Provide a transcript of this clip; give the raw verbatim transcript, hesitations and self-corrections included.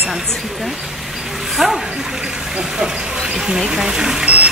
Aan het schieten. Oh. Even meekijken.